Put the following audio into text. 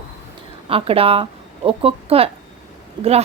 అక్కడ ఒక్కొక్క గ్రహ.